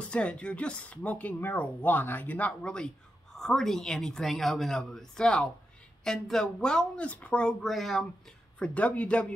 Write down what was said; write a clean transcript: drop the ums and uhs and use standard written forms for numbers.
Sense. You're just smoking marijuana. You're not really hurting anything of and of itself. And the wellness program for